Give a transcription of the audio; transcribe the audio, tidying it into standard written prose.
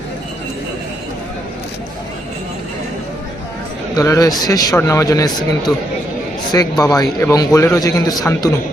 দলের হয়ে শেষ শট নেওয়ার জন্য এসেছে কিন্তু শেখ বাবাই এবং গোলে রয়েছে কিন্তু শান্তনু।